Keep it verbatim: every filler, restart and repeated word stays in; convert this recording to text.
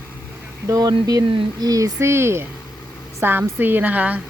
โดรนบิน Easy สาม ซี นะคะ